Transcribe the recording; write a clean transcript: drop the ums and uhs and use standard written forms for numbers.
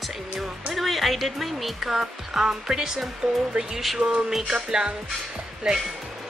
Sa inyo. By the way, I did my makeup pretty simple, the usual makeup lang, like.